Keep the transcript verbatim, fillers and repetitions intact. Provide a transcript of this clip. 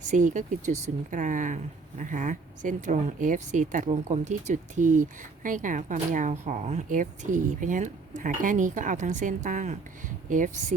C ก็คือจุดศูนย์กลางนะคะ เส้นตรง F C ตัดวงกลมที่จุด T ให้หาความยาวของ F T เพราะฉะนั้นหาแค่นี้ก็เอาทั้งเส้นตั้ง F C.